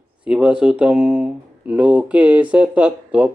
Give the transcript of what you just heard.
శివసుతం లోకేశ తత్వ.